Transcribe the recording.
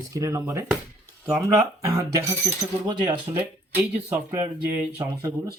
স্ক্রিনের নম্বরে। তো আমরা দেখার চেষ্টা করব যে আসলে এই যে সফটওয়্যার যে সমস্যাগুলো।